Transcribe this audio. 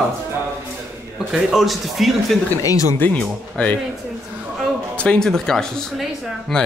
Oké, oh, er zitten 24 in één zo'n ding, joh. Hey. 22. Oh. 22 kaarsjes. Goed gelezen. Nee.